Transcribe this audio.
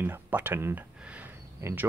button. Enjoy.